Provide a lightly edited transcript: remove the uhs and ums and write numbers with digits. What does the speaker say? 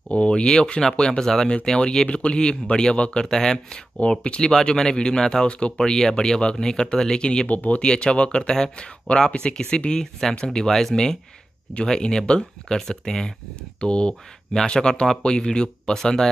और ये ऑप्शन आपको यहाँ पर ज़्यादा मिलते हैं और ये बिल्कुल ही बढ़िया वर्क करता है। और पिछली बार जो मैंने वीडियो बनाया था उसके ऊपर ये बढ़िया वर्क नहीं करता था, लेकिन ये बहुत ही अच्छा वर्क करता है और आप इसे किसी भी सैमसंग डिवाइस में जो है इनेबल कर सकते हैं। तो मैं आशा करता हूँ आपको ये वीडियो पसंद आया।